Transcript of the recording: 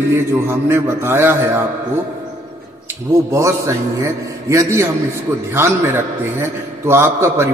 लिए जो हमने बताया है आपको वो बहुत सही है। यदि हम इसको ध्यान में रखते हैं तो आपका परिवार।